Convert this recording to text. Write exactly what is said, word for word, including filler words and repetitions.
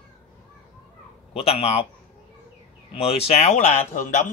của tầng một. mười sáu là thường đóng.